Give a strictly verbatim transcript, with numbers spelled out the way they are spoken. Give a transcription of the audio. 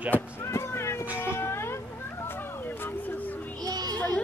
Jackson.